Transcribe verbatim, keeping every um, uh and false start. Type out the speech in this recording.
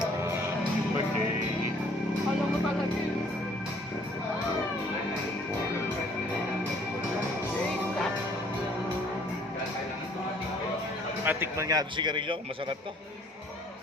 Birthday. Alam mo talaga eh. Matikman nga ito sigarilyo kung masarap to.